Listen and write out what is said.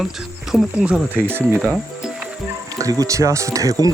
토목공사가 되어 있습니다. 그리고 지하수 대공.